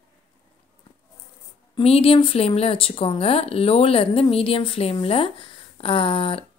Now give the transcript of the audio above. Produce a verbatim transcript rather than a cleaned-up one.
Medium ஃப்ளேமில் வச்சுக்கோங்க. லோலேருந்து medium ஃப்ளேமில்.